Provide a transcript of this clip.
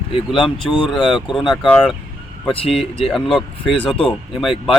એ ગુલામચોર corona કાળ પછી જે અનલોક ફેઝ હતો એમાં એક.